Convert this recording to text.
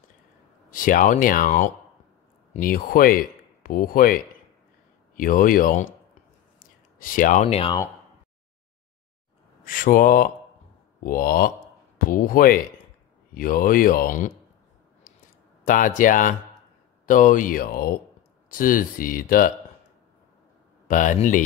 小鸟，你会不会游泳？小鸟说：“我不会游泳。”大家都有自己的本领。